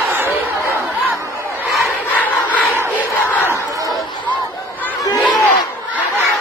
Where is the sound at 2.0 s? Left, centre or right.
Left.